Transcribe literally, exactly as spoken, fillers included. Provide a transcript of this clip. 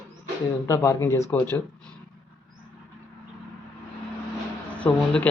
ఇదంతా పార్కింగ్ చేసుకోవచ్చు. సో ముందుకు.